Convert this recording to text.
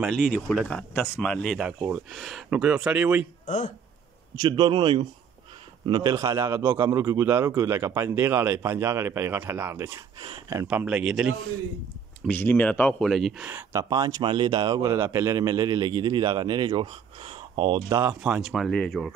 مرلې دي، خو لکه 10 مرلې دا کور دی. نو که یو سړی وایي چې دوه وروڼه یو، نو په خاله هغه دوه کمرو کې ګزاره وکړو، لکه پنځ دی غاړه پنځ غاړې په غټه لار ده، هینډ پمپ لګېدلی، بجلی مې راته وښوله جي. دا 5 مرلې دا وګوره، دا پلرې ملرې لګېدلي، دا هغه نه جوړ، او دا 5 مرلې جوړ.